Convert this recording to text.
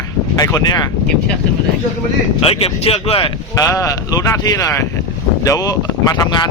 ไอคนเนี้ย เก็บเชือกขึ้นมาเลย เชือกขึ้นมาดิ เฮ้ยเก็บเชือกด้วย เออรู้หน้าที่หน่อย เดี๋ยวมาทำงาน